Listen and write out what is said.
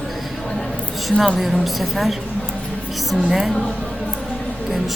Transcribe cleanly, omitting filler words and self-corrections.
Şunu alıyorum bu sefer. İkisini de görmüş.